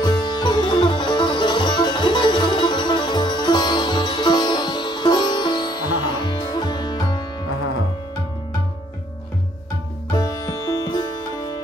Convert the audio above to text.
(no speech)